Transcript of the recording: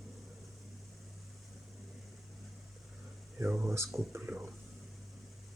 Я у вас куплю.